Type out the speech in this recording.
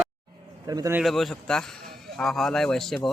तर मित्रांनो, इकडे बघू शकता, हा हॉल आहे वैश्य भवन.